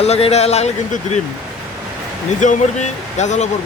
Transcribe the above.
লগে এটা লাগলে কিন্তু ড্রিম, নিজেও মরবি, ভেজালও পড়বি।